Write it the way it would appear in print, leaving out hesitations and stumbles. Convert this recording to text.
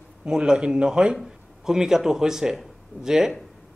মূল্যহীন নহয়। ভূমিকাটো হৈছে যে।